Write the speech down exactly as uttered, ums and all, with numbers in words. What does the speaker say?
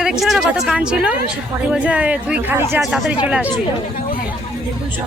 দেখছিল না কত কান ছিল, বলছে তুই খালি যা, তাড়াতাড়ি চলে আসবি। হ্যাঁ, দেখুন।